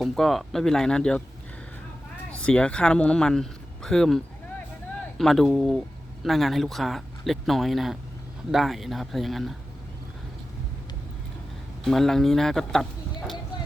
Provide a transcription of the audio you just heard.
ผมก็ไม่เป็นไรนะ เดี๋ยว เสียค่าน้ำมันเพิ่ม มาดูหน้างานให้ลูกค้าเล็กน้อยนะฮะ ได้นะครับถ้าอย่างนั้นนะ เหมือนหลังนี้นะก็ตัด